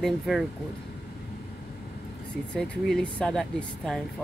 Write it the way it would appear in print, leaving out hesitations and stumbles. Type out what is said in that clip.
Dem very good. See, so it's really sad at this time for